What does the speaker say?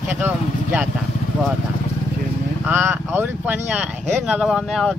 खेतवा में जाता बहता आ और पनिया हे नलवा में और।